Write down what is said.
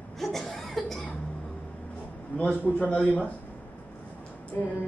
No escucho a nadie más.